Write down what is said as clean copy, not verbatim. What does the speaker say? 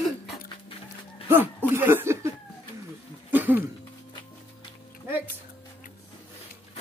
Okay, guys. Next.